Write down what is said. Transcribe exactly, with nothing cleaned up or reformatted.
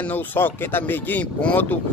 O sol quente, meio-dia em ponto.